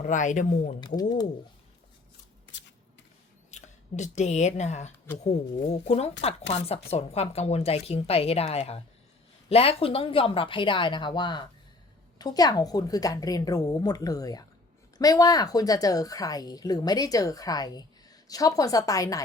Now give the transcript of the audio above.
ไร The Moon โอ้ The Death นะคะ โอ้โห คุณต้องตัดความสับสนความกังวลใจทิ้งไปให้ได้ค่ะ และคุณต้องยอมรับให้ได้นะคะว่า ทุกอย่างของคุณคือการเรียนรู้หมดเลยอะ ไม่ว่าคุณจะเจอใครหรือไม่ได้เจอใคร ชอบคนสไตล์ไหน